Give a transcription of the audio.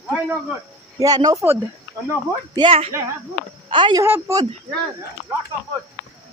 Why no good? Yeah, no food. No food? Yeah. Yeah, have food. Ah, you have food. Yeah, lots of food.